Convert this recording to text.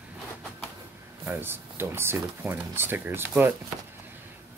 I just don't see the point in the stickers, but.